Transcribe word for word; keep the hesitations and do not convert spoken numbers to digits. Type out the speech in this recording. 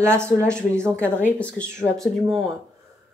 Là, ceux-là, je vais les encadrer parce que je veux absolument...